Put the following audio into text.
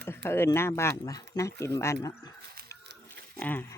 เขาเอิ้นหน้าบ้านวะหน้าตีนบ้านเนาะ